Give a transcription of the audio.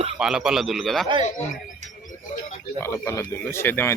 పాలపల్ల దుల్లు కదా, పాలపల్ల దుల్లు సేద్యం.